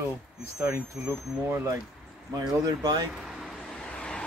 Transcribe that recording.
It's starting to look more like my other bike.